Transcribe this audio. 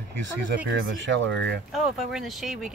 He's up here in the shallow area. Oh, if I were in the shade, we